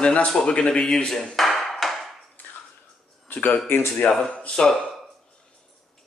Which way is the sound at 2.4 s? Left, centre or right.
Left.